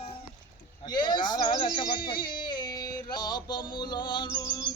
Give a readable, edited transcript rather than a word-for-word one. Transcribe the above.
యేసుని పాపముల నుండి.